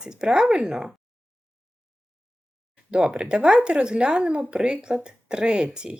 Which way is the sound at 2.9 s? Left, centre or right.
Centre.